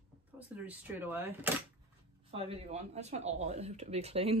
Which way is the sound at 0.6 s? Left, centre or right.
Centre.